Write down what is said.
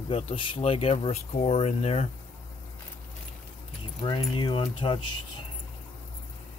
We've got the Schlage Everest core in there. This is brand new, untouched.